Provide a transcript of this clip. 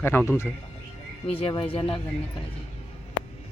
काय नाव तुमचं? विजयबाई जनार्दन निकाळजे.